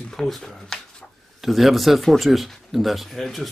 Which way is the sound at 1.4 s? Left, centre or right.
Centre.